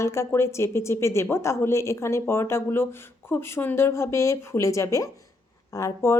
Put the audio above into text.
হালকা করে চেপে চেপে দেব, তাহলে এখানে পরোটাগুলো খুব সুন্দরভাবে ফুলে যাবে। আর পর।